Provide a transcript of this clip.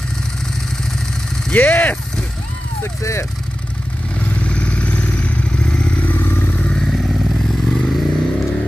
Yes! Success.